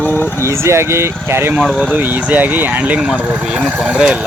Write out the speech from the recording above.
ಈಸಿಯಾಗಿ ಕ್ಯಾರಿ ಮಾಡ್ಬೋದು, ಈಸಿಯಾಗಿ ಹ್ಯಾಂಡ್ಲಿಂಗ್ ಮಾಡ್ಬೋದು, ಏನೂ ತೊಂದರೆ ಇಲ್ಲ.